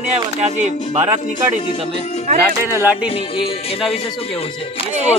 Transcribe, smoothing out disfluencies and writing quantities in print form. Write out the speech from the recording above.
ત્યાંથી બારાત નીકાળી હતી તમે લાડે ને લાડીની, એના વિશે શું કેવું છે? એ શું?